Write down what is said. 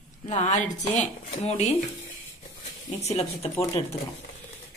நல்லா ஆறிடுச்சு. மூடி மிக்சியில் சத்தை போட்டு எடுத்துக்கிறோம்.